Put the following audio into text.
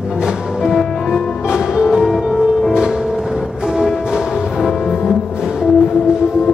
(no speech)